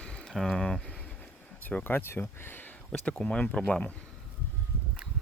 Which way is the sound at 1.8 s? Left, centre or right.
Left.